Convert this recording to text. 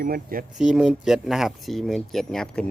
47,000 47,000 นะครับ 47,000 ยับขึ้น